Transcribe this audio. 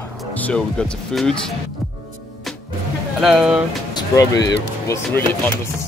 So we got the food. Hello. It probably was really unnecessary.